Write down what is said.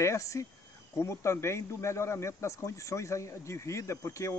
Como também do melhoramento das condições de vida, porque